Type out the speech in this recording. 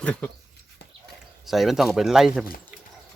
ใส่มันต้องเอาไปไล่ใช่ไหม